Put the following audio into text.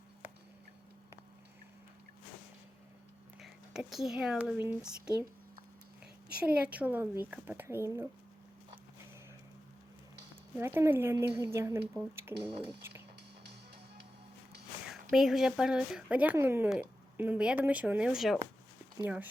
Такі геловінські. І ще для чоловіка потрібно. Давайте ми для них одягнемо паучки невеличкі. Ми їх вже переодягнемо, ну, бо я думаю, що вони вже няшні.